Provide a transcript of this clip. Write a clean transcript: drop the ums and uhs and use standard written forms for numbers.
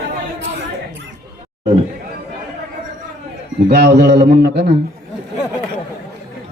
गाव जळालं म्हणू नका ना.